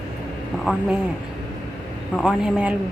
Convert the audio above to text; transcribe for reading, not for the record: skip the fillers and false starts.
มาอ้อนแม่ มาอ้อนให้แม่